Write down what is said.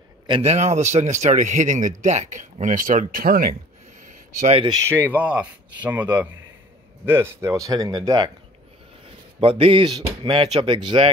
And then all of a sudden it started hitting the deck when it started turning. So I had to shave off some of this that was hitting the deck. But these match up exactly.